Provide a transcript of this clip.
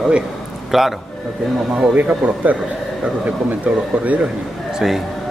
Ovejas. Claro. No tenemos más ovejas por los perros. Los perros se comen todos los corderos. Y Sí.